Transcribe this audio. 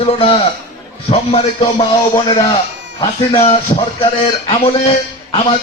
না। সম্মানিত মা ও বোনেরা, হাসিনা সরকারের আমলে আমাদের।